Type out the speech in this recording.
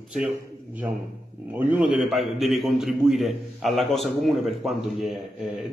Se, diciamo, ognuno deve contribuire alla cosa comune per quanto gli è.